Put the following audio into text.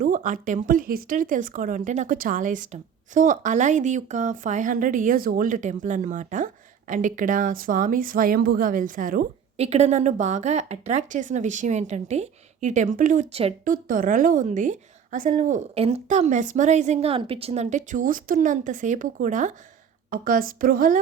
ఆ temple history తెలుసుకోవడం అంటే నాకు చాలా ఇష్టం. సో అలా ఇది ఒక 500 years old temple అనమాట. అండ్ ఇక్కడ స్వామి స్వయంభుగా వెలిసారు. ఇక్కడ నన్ను బాగా అట్రాక్ట్ చేసిన విషయం ఏంటంటే ఈ టెంపుల్ చెట్టు త్వరలో ఉంది. అసలు ఎంత మెస్మరైజింగ్గా అనిపించిందంటే చూస్తున్నంతసేపు కూడా ఒక స్పృహలో.